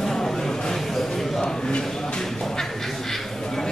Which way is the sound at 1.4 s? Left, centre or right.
Left.